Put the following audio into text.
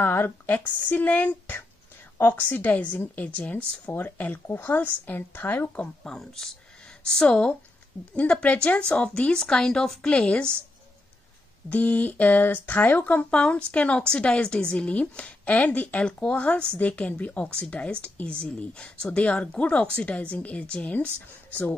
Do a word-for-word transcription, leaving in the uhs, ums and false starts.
Are excellent oxidizing agents for alcohols and thiocompounds. So in the presence of these kind of clays, the uh, thiocompounds can oxidize easily and the alcohols, they can be oxidized easily. So they are good oxidizing agents. So